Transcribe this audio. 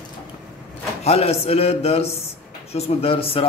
حل أسئلة درس، شو اسمه الدرس؟